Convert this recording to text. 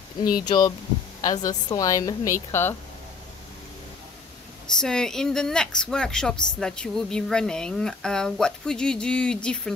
New job as a slime maker. So in the next workshops that you will be running, what would you do differently?